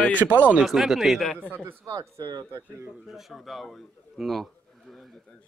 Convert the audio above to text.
Przypalony, kurde, ty. Satysfakcja takiej, że się udało. No.